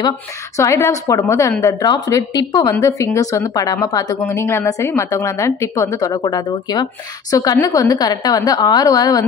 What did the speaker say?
ஓகேவா? So I drops போடும்போது அந்த ட்ராப்ஸுடைய டிப்பை வந்து ஃபிங்கர்ஸ் வந்து படாமல் பார்த்துக்கோங்க. நீங்களாக இருந்தாலும் சரி, மற்றவங்களா இருந்தாலும் டிப்பை வந்து தொடக்கூடாது. ஓகேவா? ஸோ கண்ணுக்கு வந்து கரெக்டாக வந்து 6 வாரம் வந்து.